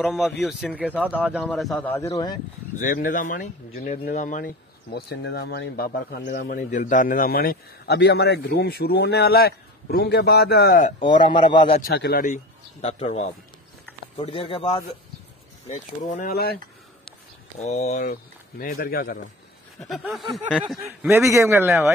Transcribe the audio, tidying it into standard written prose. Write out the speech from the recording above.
View Sindh के साथ आज हमारे साथ हाजिर हुए हैं ज़ुहैब निज़ामानी, जुनैद निज़ामानी, मोहसिन निज़ामानी, बाबर खान निज़ामानी, दिलदार निज़ामानी। अभी हमारे रूम शुरू होने वाला है। रूम के बाद और हमारे पास अच्छा खिलाड़ी डॉक्टर वाब। थोड़ी देर के बाद मैच शुरू होने वाला है और मैं इधर क्या कर रहा हूँ? मैं भी गेम खेल रहा हूँ भाई।